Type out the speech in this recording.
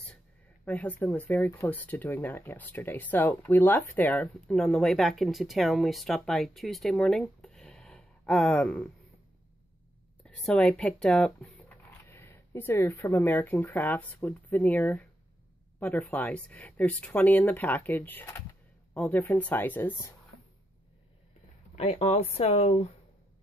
My husband was very close to doing that yesterday. So we left there, and on the way back into town, we stopped by Tuesday morning. So I picked up, these are from American Crafts, wood veneer butterflies. There's 20 in the package, all different sizes. I also